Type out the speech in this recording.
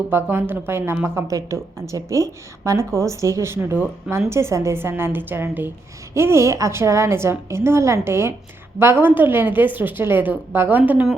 భగవంతునిపై నమ్మకం పెట్టు అని చెప్పి మనకు శ్రీకృష్ణుడు మంచి సందేశాన్ని అందించాడండి. ఇది అక్షరాల నిజం. ఎందువల్లంటే భగవంతుడు లేనిదే సృష్టి లేదు. భగవంతుని.